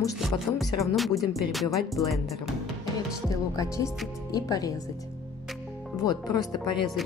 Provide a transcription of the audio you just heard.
Что потом все равно будем перебивать блендером. Репчатый лук очистить и порезать. Вот, просто порезали.